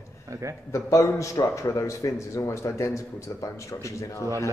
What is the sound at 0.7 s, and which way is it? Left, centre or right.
A man's voice, left.